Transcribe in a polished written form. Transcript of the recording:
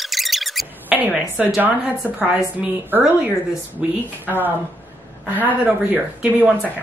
Anyway, so John had surprised me earlier this week. I have it over here. Give me 1 second.